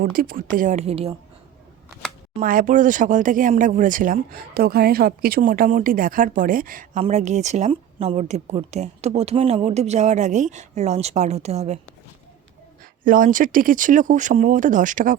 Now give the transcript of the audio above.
নবদ্বীপ ঘুরতে যাওয়ার ভিডিও। মায়াপুরে তো সকাল থেকেই আমরা ঘুরেছিলাম, তো ওখানে সব কিছু মোটামুটি দেখার পরে আমরা গিয়েছিলাম নবদ্বীপ ঘুরতে। তো প্রথমে নবদ্বীপ যাওয়ার আগেই লঞ্চ পার হতে হবে। লঞ্চের টিকিট ছিল খুব সম্ভবত 10 টাকা।